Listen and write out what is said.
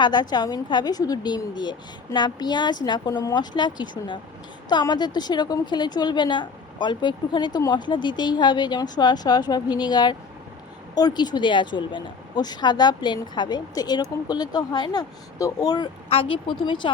সাদা চাউমিন খাবে, শুধু ডিম দিয়ে, না পেঁয়াজ না কোনো মশলা কিছু না। তো আমাদের তো সেরকম খেলে চলবে না, অল্প একটুখানি তো মশলা দিতেই হবে, যেমন সয়া সস বা ভিনিগার। ওর কিছু দেওয়া চলবে না, ও সাদা প্লেন খাবে। তো এরকম করলে তো হয় না। তো ওর আগে প্রথমে।